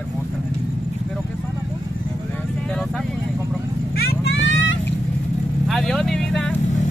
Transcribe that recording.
Hermosa. ¿Pero qué son, amor? Te los saco sin compromiso. Adiós, mi vida.